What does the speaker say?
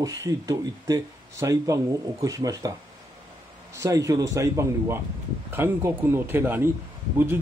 しいと言って裁判を起こしました。最初の裁判には、韓国の寺に仏